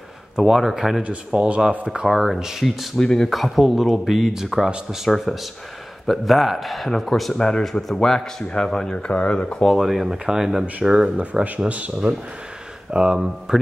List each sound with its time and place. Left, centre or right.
0.4 s speech: centre
1.0 s speech: right
2.0 s speech: centre
3.0 s speech: centre
3.3 s speech: centre
7.3 s speech: centre
9.7 s speech: centre
11.4 s speech: right
12.9 s speech: centre